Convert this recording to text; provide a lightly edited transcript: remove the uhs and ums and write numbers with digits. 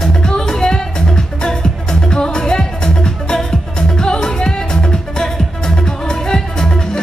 Oh yeah. Oh yeah. Oh yeah. Oh yeah.